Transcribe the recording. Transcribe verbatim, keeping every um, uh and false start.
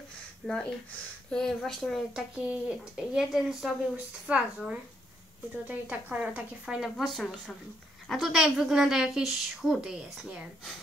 No i, i właśnie taki jeden zrobił z twarzą. I tutaj taką, takie fajne włosy mu zrobił. A tutaj wygląda jakiś chudy jest, nie wiem.